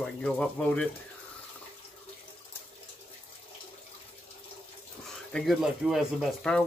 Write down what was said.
I can go upvote it. And good luck who has the best power.